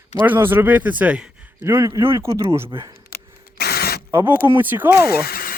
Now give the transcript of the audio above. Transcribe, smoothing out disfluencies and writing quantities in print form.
Можна зробити цей люльку дружби. Або кому цікаво.